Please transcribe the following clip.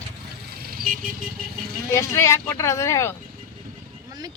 ಎಷ್ಟ್ರ ಯಾಕೆ ಕೊಟ್ರ ಅದನ್ನ ಹೇಳು. ಮಮ್ಮಿ.